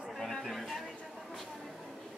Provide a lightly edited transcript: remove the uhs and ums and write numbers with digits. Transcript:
めちゃめちゃ頼まれてる。